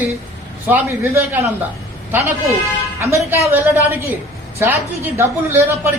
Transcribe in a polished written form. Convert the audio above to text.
స్వామి వివేకానంద తనకు అమెరికా వెళ్ళడానికి ఛార్జీకి డబ్బులు లేనప్పటికీ.